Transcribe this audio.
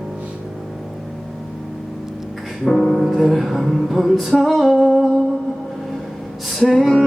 그댈 한 번 더.